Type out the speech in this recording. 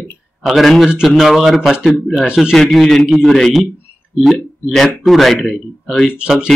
अगर इनमें से चुनना होगा, अगर first associative union की जो रहेगी left to right रहेगी, अगर सब सेम।